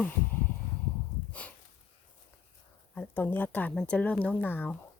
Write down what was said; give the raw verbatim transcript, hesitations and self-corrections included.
ตอนนี้อากาศมันจะเริ่มหนาวๆ